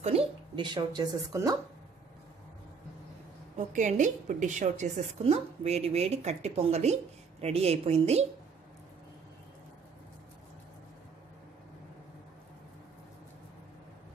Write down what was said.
కొని dish out చేసేసుకుందాం. Okay అండి, ఇప్పుడు డిష్ అవుట్ చేసేసుకుందాం. వేడి వేడి కట్టి పొంగలి రెడీ అయిపోయింది.